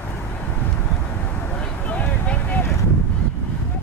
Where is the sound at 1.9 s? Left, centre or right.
Centre.